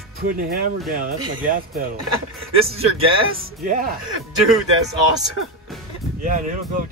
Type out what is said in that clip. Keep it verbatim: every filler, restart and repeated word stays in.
Putting the hammer down. That's my gas pedal. This is your gas? Yeah. Dude, that's awesome. Yeah, and it'll go.